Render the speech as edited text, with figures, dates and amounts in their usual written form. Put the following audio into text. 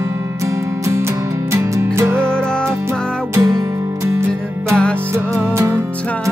Cut off my wings and buy some time.